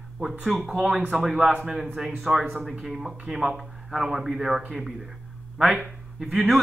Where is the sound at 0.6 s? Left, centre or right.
Right.